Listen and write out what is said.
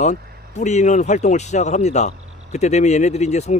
뿌리는 활동을 시작을 합니다. 그때 되면 얘네들이 이제